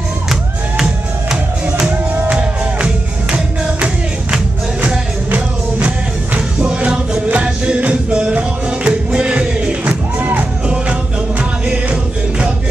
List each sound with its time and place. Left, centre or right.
2.2 s music: right
5.8 s music: right
11.6 s music: right